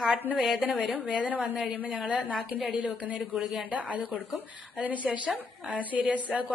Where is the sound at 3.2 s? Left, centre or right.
Centre.